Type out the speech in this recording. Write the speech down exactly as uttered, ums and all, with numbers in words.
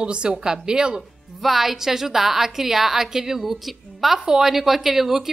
Do seu cabelo vai te ajudar a criar aquele look bafônico, aquele look.